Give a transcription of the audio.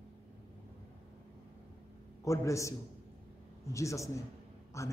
God bless you. In Jesus' name. Amen.